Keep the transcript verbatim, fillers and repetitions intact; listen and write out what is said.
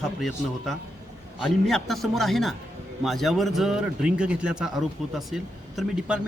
हा प्रयत्न होता आणि मी आत्ता समोर आहे ना, माझ्यावर जर ड्रिंक घेतल्याचा आरोप होत असेल तर मी डिपार्टमेंट.